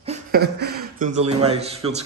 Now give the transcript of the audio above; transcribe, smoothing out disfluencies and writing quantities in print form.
Temos ali mais filtros.